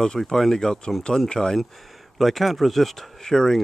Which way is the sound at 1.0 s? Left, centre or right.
Left.